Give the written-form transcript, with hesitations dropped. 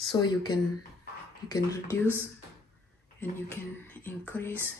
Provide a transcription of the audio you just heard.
So you can reduce and you can increase.